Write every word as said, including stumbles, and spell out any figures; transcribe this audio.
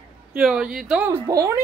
Yeah, you thought it was Bonnie?